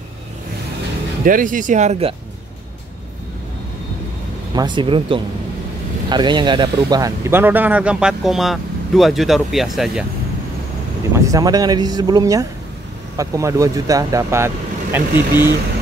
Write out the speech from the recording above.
Dari sisi harga masih beruntung, harganya nggak ada perubahan. Dibanderol dengan harga 4,2 juta rupiah saja. Jadi masih sama dengan edisi sebelumnya, 4,2 juta dapat MTB.